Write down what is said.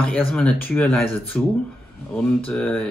Mach erstmal eine Tür leise zu und